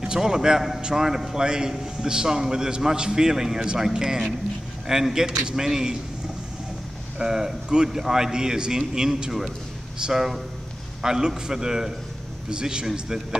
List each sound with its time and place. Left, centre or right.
0.0 s a man's voice: centre
7.2 s a man's voice: centre